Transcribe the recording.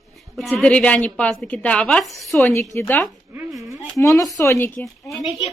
Оці дерев'яні пазлики, да. А у вас соніки, да? Моносоніки.